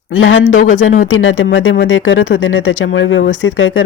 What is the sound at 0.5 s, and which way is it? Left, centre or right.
Speech, left.